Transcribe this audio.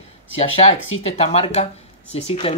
Si allá existe esta marca, si existe el